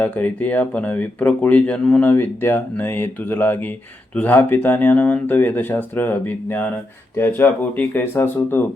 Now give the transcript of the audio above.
करीते आपण. विप्रकुळी जन्मुन विद्या न ये तुझ लागी. तुझा पिता ज्ञानवंत वेदशास्त्र अभिज्ञान. त्याच्या पोटी कैसा सुत.